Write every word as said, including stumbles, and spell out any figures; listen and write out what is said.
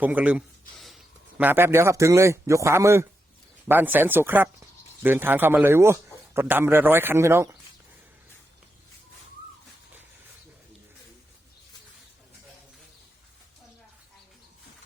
ผมก็ลืม มาแป๊บเดียวครับถึงเลยอยู่ขวามือ บ้านแสนสุขครับ เดินทางเข้ามาเลยโว้รถดำร้อยคันพี่น้อง